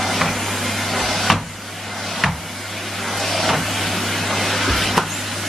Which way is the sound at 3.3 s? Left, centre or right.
Centre.